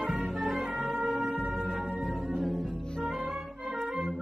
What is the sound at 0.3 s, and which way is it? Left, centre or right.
Music, centre.